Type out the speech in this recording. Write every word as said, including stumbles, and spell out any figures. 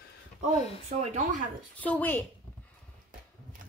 Oh, so I don't have this. So wait.